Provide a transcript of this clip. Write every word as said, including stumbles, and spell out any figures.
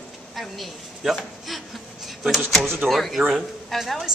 Oh, neat. Yep. Then just close the door. You're in. Oh, that was.